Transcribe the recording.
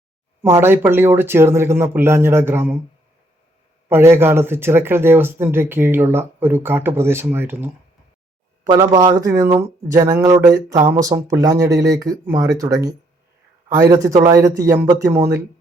മാടായിപ്പള്ളിയോട് ചേർന്ന് നിൽക്കുന്ന പുല്ലാഞ്ഞിട ഗ്രാമം പഴയകാലത്ത് ചിറക്കൽ ദേവസ്വത്തിന്റെ കീഴിലുള്ള ഒരു കാട്ടുപ്രദേശമായിരുന്നു. പല ഭാഗത്തു നിന്നും ജനങ്ങളുടെ താമസം പുല്ലാഞ്ഞിടയിലേക്ക് മാറിത്തുടങ്ങി. 1983-ൽ.